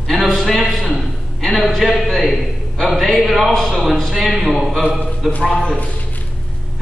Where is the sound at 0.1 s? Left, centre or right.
Centre.